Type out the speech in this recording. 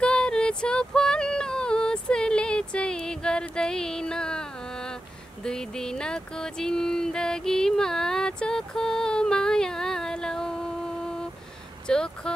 गर्छु फोन उसले चाहिँ गर्दैन। दुई दिनको जिन्दगीमा चोखो माया लौ, चोखो।